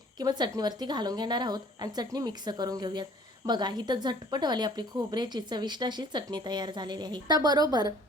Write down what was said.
की मग चटणीवरती घालून घेणार आहोत आणि चटणी मिक्स करून घेऊयात. बघा, ही तर झटपटवाली आपली खोबऱ्याची चविष्ट अशी चटणी तयार झालेली आहे. आता बरोबर.